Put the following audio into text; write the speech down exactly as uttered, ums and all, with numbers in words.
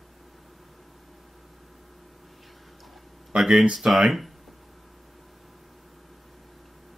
Against time.